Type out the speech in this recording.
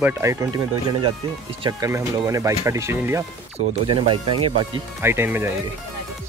But i20 में दो जने जाते हैं, इस चक्कर में हम लोगों ने बाइक का डिसीजन लिया। सो दो जने बाइक पे आएंगे, बाकी i10 में जाएंगे।